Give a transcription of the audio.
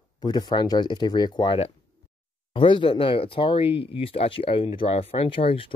with the franchise if they've reacquired it. For those who don't know, Atari used to actually own the Driver franchise.